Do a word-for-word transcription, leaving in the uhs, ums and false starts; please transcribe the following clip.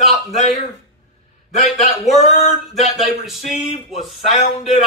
Stop there. They, that word that they received was sounded.